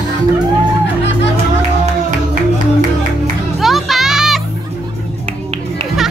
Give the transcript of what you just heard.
Go, Pat!